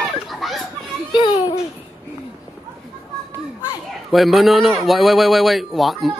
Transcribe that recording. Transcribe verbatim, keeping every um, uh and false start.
喂，唔 no no，喂喂喂喂喂，玩。